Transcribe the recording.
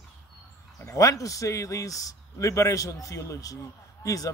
And I want to say this liberation theology is a